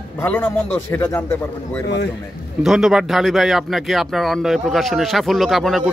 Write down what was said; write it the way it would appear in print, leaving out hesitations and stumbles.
ভালো না মন্দ সেটা জানতে পারবেন বইয়ের মাধ্যমে। ধন্যবাদ ঢালি ভাই আপনাকে, আপনার অন্বয় প্রকাশনের সাফল্য কামনা।